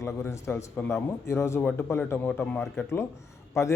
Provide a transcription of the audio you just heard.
గురించి తెలుసుకుందాము. ఈరోజు వడ్డిపల్లి టమోటా మార్కెట్లో 10.